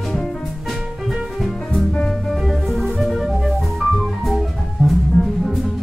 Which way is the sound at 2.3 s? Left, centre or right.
Centre.